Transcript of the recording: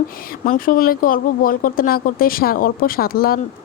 মাংসগুলোকে অল্প বয়েল করতে না করতে অল্প সাতলা।